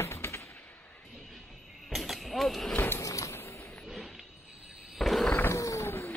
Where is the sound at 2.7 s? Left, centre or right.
Left.